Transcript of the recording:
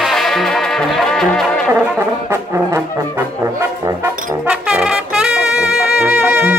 (no speech)